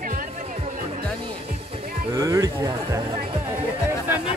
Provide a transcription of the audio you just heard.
उड़ता नहीं है, उड़ जाता है।